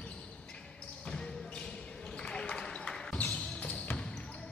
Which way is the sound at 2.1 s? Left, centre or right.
Centre.